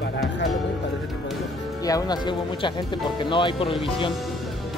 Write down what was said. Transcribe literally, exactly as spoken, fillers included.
Para Halloween, para ese tipo de cosas. Y aún así hubo mucha gente porque no hay prohibición.